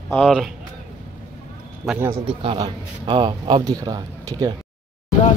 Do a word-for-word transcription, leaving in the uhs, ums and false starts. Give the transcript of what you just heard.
और बढ़िया से दिखा रहा है, हाँ अब दिख रहा है, ठीक है।